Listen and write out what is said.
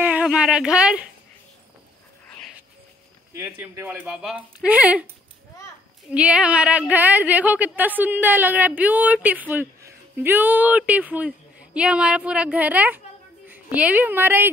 है हमारा घर। ये चिमटे वाले बाबा। ये हमारा घर देखो कितना सुंदर लग रहा है, ब्यूटीफुल ब्यूटीफुल। ये हमारा पूरा घर है, ये भी हमारा ही।